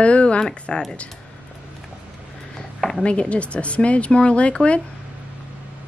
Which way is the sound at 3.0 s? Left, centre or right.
Left.